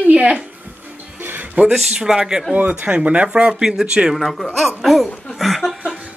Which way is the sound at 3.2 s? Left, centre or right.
Right.